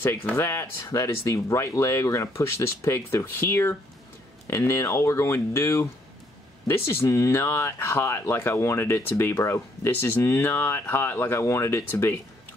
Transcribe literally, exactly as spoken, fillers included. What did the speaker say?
Take that. That is the right leg. We're going to push this peg through here. And then all we're going to do, this is not hot like I wanted it to be, bro. This is not hot like I wanted it to be.